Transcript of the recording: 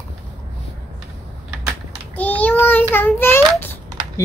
Do you want something?